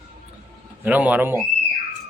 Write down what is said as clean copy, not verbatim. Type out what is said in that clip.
રમો રમો.